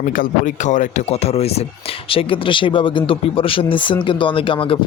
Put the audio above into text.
আগামীকাল পরীক্ষা হওয়ার একটা কথা রয়েছে, সেক্ষেত্রে সেইভাবে কিন্তু প্রিপারেশন নিচ্ছেন। কিন্তু অনেকে আমাকে